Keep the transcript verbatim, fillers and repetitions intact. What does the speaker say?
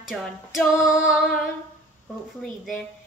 Dun dun! Hopefully the